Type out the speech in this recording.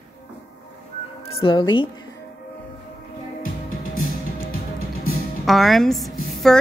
Slowly. Arms first.